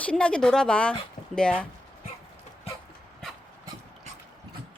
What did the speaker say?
신나게 놀아봐. 네.